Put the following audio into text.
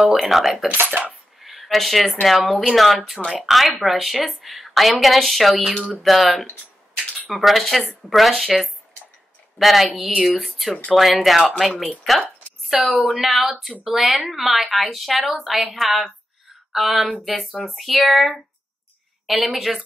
And all that good stuff. Brushes. Now moving on to my eye brushes, I am going to show you the brushes that I use to blend out my makeup. So now to blend my eyeshadows, I have this one's here, and let me just